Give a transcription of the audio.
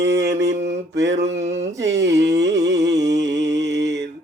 நின் பெருஞ்சீர்.